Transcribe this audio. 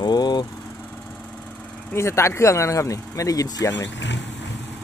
โอ้ นี่สตาร์ทเครื่องแล้วนะครับนี่ ไม่ได้ยินเสียงเลย